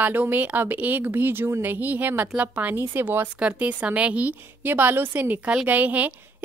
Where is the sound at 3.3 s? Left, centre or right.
Centre.